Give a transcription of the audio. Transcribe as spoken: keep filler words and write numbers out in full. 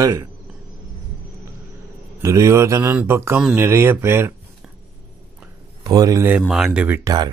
துரியோதனன் பக்கம் நிறைய பேர் போரிலே மாண்டு விட்டார்கள்.